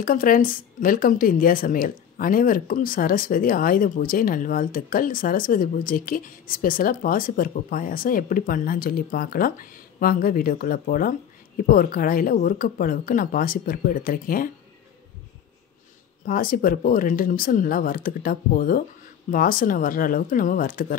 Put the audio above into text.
Welcome friends, welcome to India சமையல். அனைவருக்கும் சரஸ்வதி ஆயுத பூஜை நல்வாழ்த்துக்கள். சரஸ்வதி பூஜைக்கு ஸ்பெஷலாக பாசிப்பருப்பு பாயாசம் எப்படி பண்ணலான்னு சொல்லி பார்க்கலாம். வாங்க வீடியோக்குள்ளே போகலாம். இப்போ ஒரு கடாயில் ஒரு கப் அளவுக்கு நான் பாசிப்பருப்பு எடுத்திருக்கேன். பாசிப்பருப்பு ஒரு 2 நிமிஷம் நல்லா வறுத்துக்கிட்டால் போதும். வாசனை வர்ற அளவுக்கு நம்ம வறுத்துக்கிறோம்.